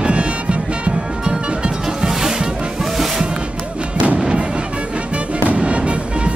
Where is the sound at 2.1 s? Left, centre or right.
Centre.